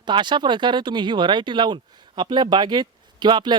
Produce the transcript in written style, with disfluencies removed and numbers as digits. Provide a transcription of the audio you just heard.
तर अशा प्रकारे तुम्ही ही व्हरायटी लावून आपल्या बागेत किंवा आपल्या